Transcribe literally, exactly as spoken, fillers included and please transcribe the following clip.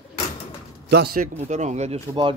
दस से कबूतर होंगे जो सुबह।